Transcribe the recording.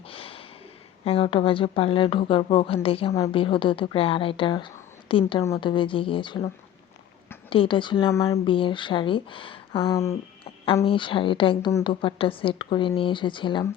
11টা বাজে পার্লারে ঢোকার পর ওখান থেকে আমার বের হতে হতে প্রায় 2:30 3টার মতো বেজে গিয়েছিলো। তো এটা ছিল আমার বিয়ের শাড়ি। আমি শাড়িটা একদম দোপাট্টা সেট করে নিয়ে এসেছিলাম।